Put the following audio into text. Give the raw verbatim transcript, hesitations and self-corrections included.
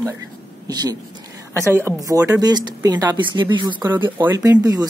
ये। अच्छा, अब water based paint आप इसलिए भी यूज करोगे, ऑयल पेंट भी यूज।